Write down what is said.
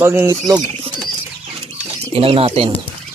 Pangingitlog. Tingnan natin.